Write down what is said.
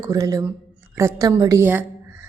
குரலும் இரத்தம் வடிய.